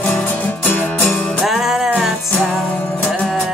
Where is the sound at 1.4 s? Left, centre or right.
Centre.